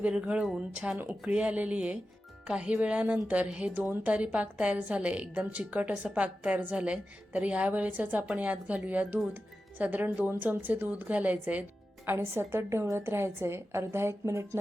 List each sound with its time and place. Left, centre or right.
0.0 s a woman's voice: centre; by 14.6 s right